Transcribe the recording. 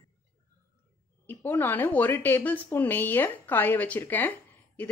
இப்போது நான் 1 table spoon நெய்யை காய வச்சுருக்கேன்.